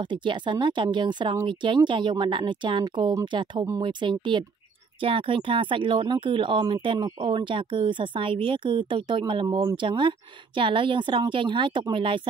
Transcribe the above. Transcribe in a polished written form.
ត្រជាក់សិនណា ចាំយើងស្រង់វាចេញ ចាយកមកដាក់នៅចានគោមចាធំមួយផ្សេងទៀត។ ចាឃើញថាសាច់លតហ្នឹងគឺល្អមែនទែនបងប្អូន ចាគឺសរសៃវាគឺតូចតូចមកល្មមអញ្ចឹងណា។ ចាឥឡូវយើងស្រង់ចេញហើយទុកមួយឡែក។